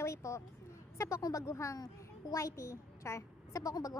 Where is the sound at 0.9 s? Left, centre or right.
Left.